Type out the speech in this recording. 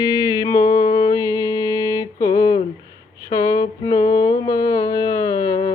কোন স্বপ্ন মায়া।